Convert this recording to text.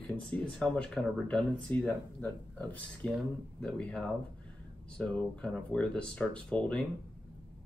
You can see is how much kind of redundancy that of skin that we have. So kind of where this starts folding.